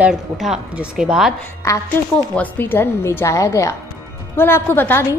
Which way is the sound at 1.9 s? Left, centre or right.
Left.